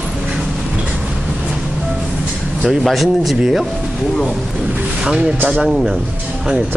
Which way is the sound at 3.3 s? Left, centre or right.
Centre.